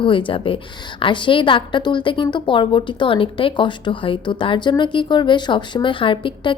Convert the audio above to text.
হয়ে যাবে, আর সেই দাগটা তুলতে কিন্তু পরবর্তীতে অনেকটাই কষ্ট হয়। তো তার জন্য কি করবে, সবসময় হারপিকটা।